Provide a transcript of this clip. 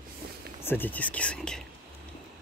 Садитесь, кисоньки.